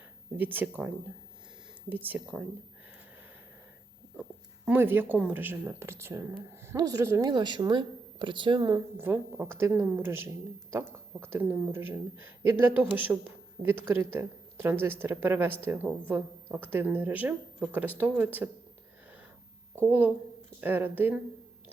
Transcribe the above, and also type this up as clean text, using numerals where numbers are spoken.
Відсікання. Відсікання. Ми в якому режимі працюємо? Ну, зрозуміло, що ми працюємо в активному режимі. Так, в активному режимі. І для того, щоб відкрити транзистор і перевести його в активний режим, використовується коло R1.